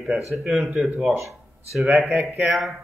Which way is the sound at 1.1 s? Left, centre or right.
Right.